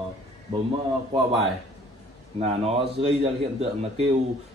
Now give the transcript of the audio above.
Bấm qua bài là nó gây ra hiện tượng là kêu.